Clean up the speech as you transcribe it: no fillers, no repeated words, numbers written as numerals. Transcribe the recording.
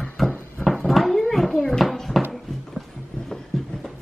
Why are you making a mess?